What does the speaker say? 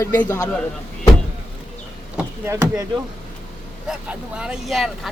બેસજો, હારું હારું. લેજો, બેજો. મારે યાર.